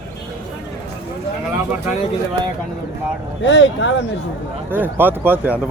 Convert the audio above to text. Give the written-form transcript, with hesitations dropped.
ஏய், பார்த்து பார்த்து அந்த.